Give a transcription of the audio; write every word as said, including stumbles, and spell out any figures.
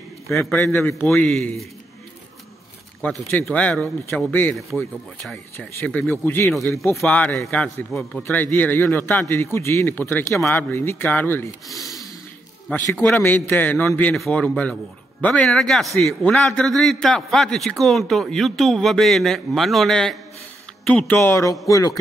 Per prendervi poi quattrocento euro, diciamo bene, poi dopo c'hai, c'è sempre mio cugino che li può fare, anzi potrei dire, io ne ho tanti di cugini, potrei chiamarveli, indicarveli, ma sicuramente non viene fuori un bel lavoro. Va bene ragazzi, un'altra dritta, fateci conto, YouTube va bene, ma non è tutto oro quello che